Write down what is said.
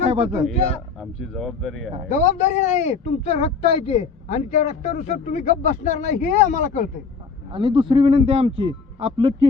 साहेबाचं. ही आमची जबाबदारी आहे. जबाबदारी नाही, तुमचं रक्त आहे ते आणि त्या रक्तानुसार तुम्ही गप बसणार नाही हे आम्हाला कळतंय. आणि दुसरी विनंती आहे आमची, आपलं.